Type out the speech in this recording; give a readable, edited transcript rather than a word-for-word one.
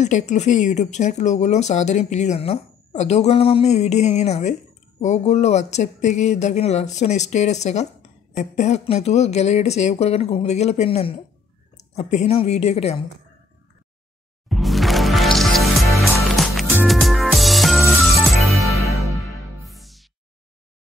ටෙක්ලොෆි YouTube channel එකට ඔයගොල්ලෝ සාදරයෙන් පිළිගන්නවා. අද ඔයගොල්ලෝ මම මේ වීඩියෝ එකෙන් ගෙනාවේ ඕගොල්ලෝ WhatsApp එකේ දකින ලස්සන ස්ටේටස් එකක් ඇප් එකක් නැතුව ගැලරියට සේව් කරගන්න කොහොමද කියලා පෙන්වන්න. අපි එහෙනම් වීඩියෝ එකට යමු.